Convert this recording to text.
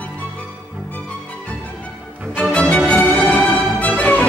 (no speech)